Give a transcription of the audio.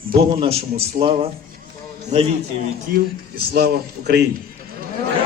Богу нашому слава на віки віків і слава Україні!